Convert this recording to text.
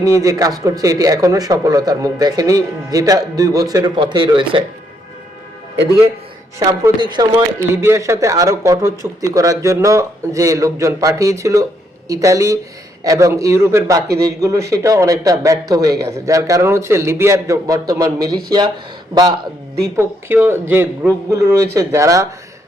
নিয়ে যে কাজ করছে, এটি এখনো সফলতার মুখ দেখেনি, যেটা 2 বছরের পথেই রয়েছে। এদিকে সাম্প্রতিক সময় লিবিয়ার সাথে আরো কঠোর চুক্তি করার জন্য যে লোকজন পাঠিয়েছিল ইতালি এবং ইউরোপের বাকি দেশগুলো, সেটাও অনেকটা ব্যর্থ হয়ে গেছে। যার কারণ হচ্ছে লিবিয়ার বর্তমান মিলিশিয়া বা দ্বিপক্ষীয় যে গ্রুপগুলো রয়েছে, যারা